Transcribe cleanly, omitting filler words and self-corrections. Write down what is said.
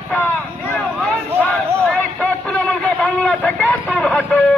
এই চোর তৃণমূলকে বাংলা থেকে দূর হটো।